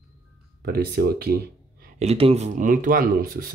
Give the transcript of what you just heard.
Apareceu aqui. Ele tem muito anúncio,